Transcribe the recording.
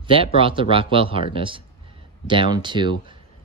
That brought the Rockwell hardness down to